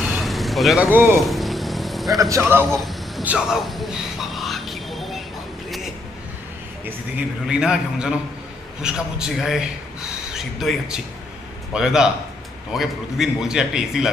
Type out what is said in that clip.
অজয় দা গো, একটা চা দাও গো, চা দাও। উফ, বাবা কি গরম, বাপরে। এসি থেকে বেরোলেই না কেমন যেন ফুসকা পড়ছে গায়ে, সিদ্ধ হয়ে যাচ্ছি। অজয় দা, তোমাকে প্রতিদিন বলছি একটা এসি।